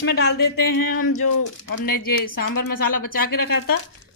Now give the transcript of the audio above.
इसमें डाल देते हैं हम जो हमने ये सांभर मसाला बचा के रखा था।